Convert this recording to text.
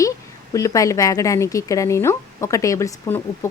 ఉల్లిపాయలు వేగడానికి ఇక్కడ నేను 1 టేబుల్ స్పూన్ ఉప్పు.